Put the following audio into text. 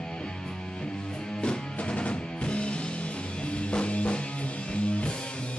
(no speech)